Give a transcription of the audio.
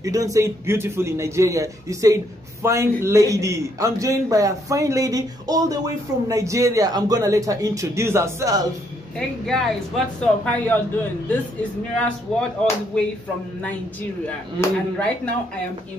You don't say it beautiful in Nigeria. You say it fine lady. I'm joined by a fine lady all the way from Nigeria. I'm gonna let her introduce herself. Hey guys, what's up? How y'all doing? This is Mira's World all the way from Nigeria. And right now I am in